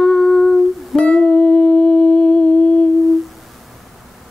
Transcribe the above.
你。